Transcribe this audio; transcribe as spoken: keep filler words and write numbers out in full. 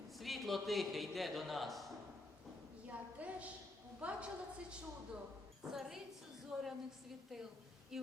Світло тихе йде до нас. Я теж побачила це чудо, царицю зоряних світил. І